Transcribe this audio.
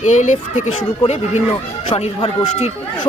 ALF থেকে শুরু করে বিভিন্ন স্বনির্ভর গোষ্ঠীর।